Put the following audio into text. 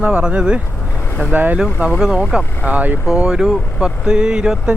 പറഞ്ഞത്. എന്തായാലും നമുക്ക് നോക്കാം. ഇപ്പോൾ ഒരു 10-25.